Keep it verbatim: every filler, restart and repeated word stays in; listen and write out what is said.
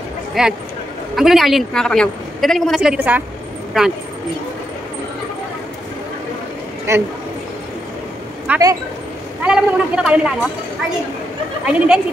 Ayan. Ang gulo ni Arlene, mga kapangyaw. Dadalhin ko muna sila dito sa front. Ayan. Ate, naalala mo nung unang kita tayo nila, ano? Arlene. Arlene din, si